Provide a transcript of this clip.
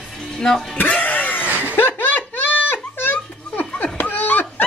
No.